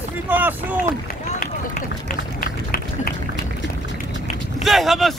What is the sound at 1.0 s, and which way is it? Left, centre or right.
Run, left.